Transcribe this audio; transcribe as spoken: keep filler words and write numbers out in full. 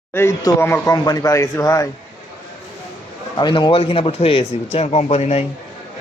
এই তো আমার কোম্পানি পাই গেছি ভাই। আমি না মোবাইল কিনা পর ঠয়ে গেছি, বুঝছেন, কোম্পানি নাই।